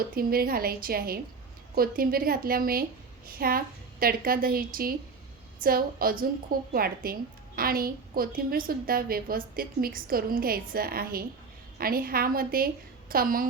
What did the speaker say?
कोथिंबीर घालायची आहे. कोथिंबीर घातल्यामुळे ह्या तडका दहीची चव अजून खूप वाढते आणि कोथिंबीरसुद्धा व्यवस्थित मिक्स करून घ्यायचं आहे. आणि ह्यामध्ये खमंग.